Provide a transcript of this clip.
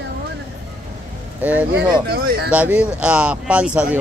Dijo David a panza, dijo.